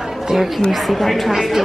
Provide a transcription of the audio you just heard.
There, can you see that trap door?